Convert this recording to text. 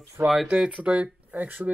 Friday today, actually.